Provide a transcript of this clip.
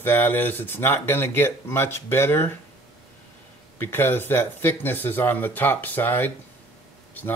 That is, it's not going to get much better because that thickness is on the top side. It's not.